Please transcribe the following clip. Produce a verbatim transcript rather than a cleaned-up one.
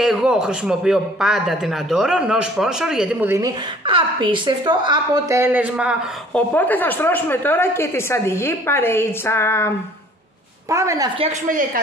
Εγώ χρησιμοποιώ πάντα την Adoro, no sponsor, γιατί μου δίνει απίστευτο αποτέλεσμα. Οπότε θα στρώσουμε τώρα και τη σαντιγί παρεΐτσα. Πάμε να φτιάξουμε για